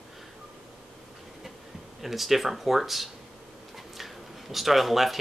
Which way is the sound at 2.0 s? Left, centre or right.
Centre.